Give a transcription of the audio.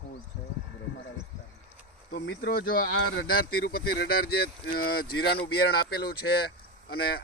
ફૂલ છે અમારા વિસ્તારમાં. તો મિત્રો, જો આ રડાર, તિરુપતિ રડાર જે જીરાનું બિયારણ આપેલું છે અને.